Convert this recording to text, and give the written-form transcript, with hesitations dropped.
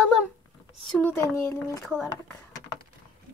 Şunu deneyelim ilk olarak.